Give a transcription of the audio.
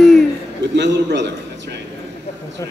With my little brother. That's right.